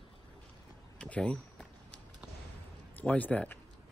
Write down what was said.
Okay? Why is that?